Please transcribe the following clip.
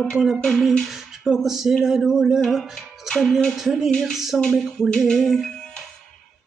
Pour la famille, je peux casser la douleur, très bien tenir sans m'écrouler.